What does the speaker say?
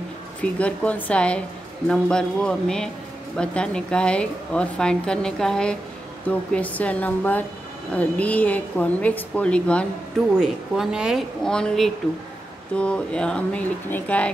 Figure कौन सा है, नंबर वो हमें बताने का है और फाइंड करने का है। तो question number D है, कॉन्वेक्स पॉलीगॉन 2 है, कौन है? ओनली 2। तो हमें लिखने का है।